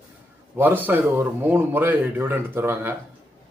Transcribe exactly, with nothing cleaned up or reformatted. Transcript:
வருஷம் இது ஒரு மூணு முறை டிவிடெண்ட் தருவாங்க.